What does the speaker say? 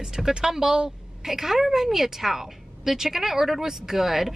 Just took a tumble. It kind of reminded me of Tao. The chicken I ordered was good.